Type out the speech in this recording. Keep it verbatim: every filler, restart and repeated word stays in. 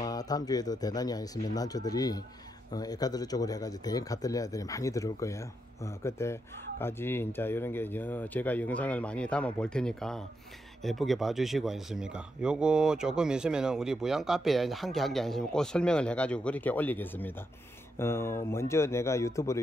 다음 주에도 대단히 안 있으면 난초들이 어, 에콰도르 쪽으로 해가지고 대형 카틀레아들이 많이 들어올 거예요. 어, 그때까지 이제 이런 게 제가 영상을 많이 담아 볼 테니까 예쁘게 봐주시고 있습니까? 요거 조금 있으면은 우리 부양 카페에 한 개 한 개 안 있으면 꼭 설명을 해가지고 그렇게 올리겠습니다. 어, 먼저 내가 유튜브로.